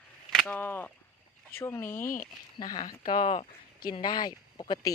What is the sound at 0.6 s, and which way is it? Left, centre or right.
Speech, left.